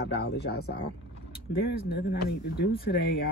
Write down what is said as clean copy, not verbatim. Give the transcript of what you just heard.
Y'all. So there's nothing I need to do today, y'all.